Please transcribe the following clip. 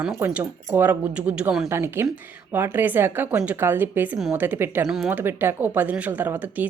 కొంచెం కూర గుజ్జు గుజ్జుగా ఉండటానికి. వాటర్ వేసాక కొంచెం కలదిప్పేసి మూత అయితే పెట్టాను. మూత పెట్టాక ఓ 10 నిమిషాల తర్వాత తీసి.